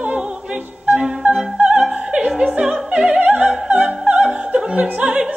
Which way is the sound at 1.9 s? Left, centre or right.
Right.